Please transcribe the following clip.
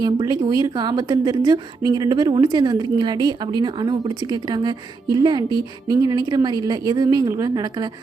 என் பிள்ளைக்கு உயிருக்கு ஆபத்துன்னு தெரிஞ்சு நீங்கள் ரெண்டு பேரும் ஒன்று சேர்ந்து வந்திருக்கீங்களாடி அப்படின்னு அணுவை பிடிச்சி கேட்குறாங்க. இல்லை ஆண்டி, நீங்கள் நினைக்கிற மாதிரி இல்லை, எதுவுமே எங்களுக்குள்ள நடக்கலை.